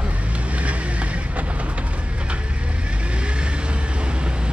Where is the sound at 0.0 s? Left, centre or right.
Right.